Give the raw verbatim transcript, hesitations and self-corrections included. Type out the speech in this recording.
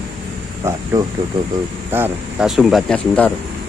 Waduh, duh, duh, duh. Bentar, kita sumbatnya sebentar.